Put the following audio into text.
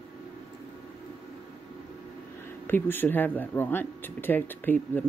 People should have that right to protect people.